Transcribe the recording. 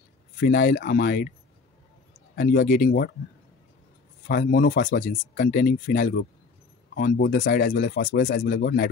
Phenyl amide, and you are getting what? Monophosphazenes containing phenyl group on both the side as well as phosphorus as well as what?